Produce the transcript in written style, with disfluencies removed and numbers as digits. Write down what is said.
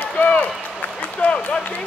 Go! We go!